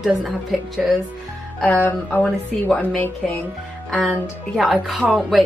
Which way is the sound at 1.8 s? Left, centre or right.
Left.